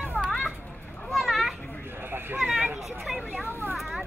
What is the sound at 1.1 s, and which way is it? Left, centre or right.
Children playing, centre.